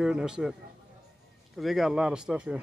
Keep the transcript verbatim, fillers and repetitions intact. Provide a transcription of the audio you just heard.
And that's it. 'Cause they got a lot of stuff here.